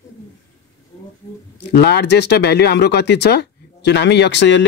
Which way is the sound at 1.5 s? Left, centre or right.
Left.